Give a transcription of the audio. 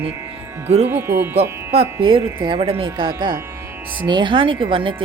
గురువుకు గొప్ప పేరు తేవడమే కాక స్నేహానికి వన్నె.